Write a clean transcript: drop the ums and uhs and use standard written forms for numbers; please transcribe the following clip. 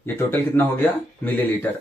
ये टोटल कितना हो गया? मिलीलीटर।